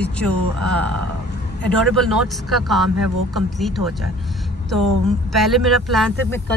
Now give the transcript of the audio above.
जो adorable notes का काम है वो कंप्लीट हो जाए। तो पहले मेरा प्लान था मैं कल।